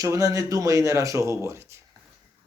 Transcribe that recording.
Що вона не думає не раз, що говорить.